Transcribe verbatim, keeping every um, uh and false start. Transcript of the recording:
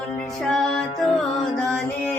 শত দলে।